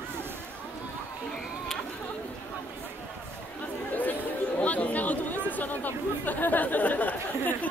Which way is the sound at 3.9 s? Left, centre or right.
Left.